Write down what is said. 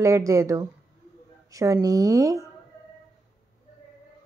Plate दे दो। शोनी।